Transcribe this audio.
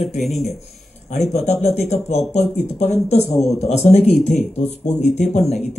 Training आहे आणि प्रतापला ते एका प्रॉपर इथपर्यंतच हवं होतं. असं नाही की इथे तो स्पोर्ट इथे पण नाही, इथे.